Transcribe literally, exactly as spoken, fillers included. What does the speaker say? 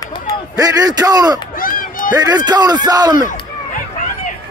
Hit this corner. Hit this corner, Solomon.